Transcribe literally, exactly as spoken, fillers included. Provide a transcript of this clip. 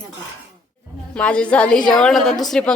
माझी झाली जेवण, आता दुसरी.